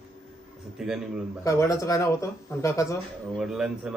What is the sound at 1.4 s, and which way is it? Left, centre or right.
Speech, centre.